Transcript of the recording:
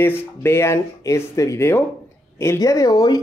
Vean este video. El día de hoy.